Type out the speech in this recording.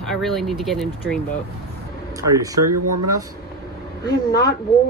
I really need to get into Dreamboat. Are you sure you're warm enough? I am not warm.